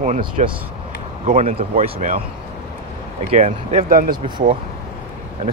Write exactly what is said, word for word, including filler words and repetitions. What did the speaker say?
Phone is just going into voicemail. Again, they've done this before, and